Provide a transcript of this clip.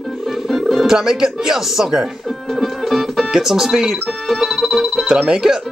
Can I make it? Yes! Okay. Get some speed. Did I make it?